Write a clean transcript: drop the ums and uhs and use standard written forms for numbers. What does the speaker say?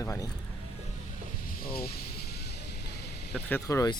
পানি। ও, খেত খেত করা হইছে।